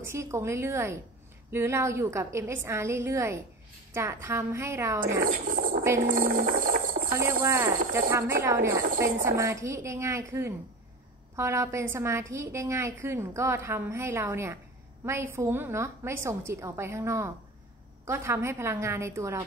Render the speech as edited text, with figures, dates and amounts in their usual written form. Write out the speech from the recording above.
ชี่กงเรื่อยๆ หรือเราอยู่กับ MSR เรื่อยๆ จะทำให้เราเนี่ย เป็น เขาเรียกว่าจะทำให้เราเนี่ยเป็นสมาธิได้ง่ายขึ้น พอเราเป็นสมาธิได้ง่ายขึ้น ก็ทำให้เราเนี่ยไม่ฟุ้งเนาะไม่ส่งจิตออกไปข้างนอก ก็ทำให้พลังงานในตัวเรา